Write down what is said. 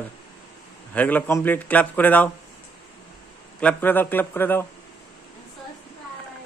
হয়ে গেল complete. Clap করে দাও, ক্ল্যাপ করে দাও, ক্ল্যাপ করে দাও।